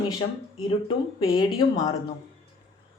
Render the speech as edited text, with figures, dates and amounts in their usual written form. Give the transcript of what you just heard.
നിമിഷം ഇരുട്ടും പേടിയും മാറുന്നു.